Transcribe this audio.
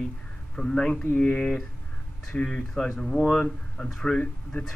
From 98 to 2001 and through the